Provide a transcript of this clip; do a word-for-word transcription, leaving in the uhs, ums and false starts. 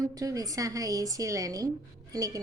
To Visakha Easy Learning. இன்றைக்கி.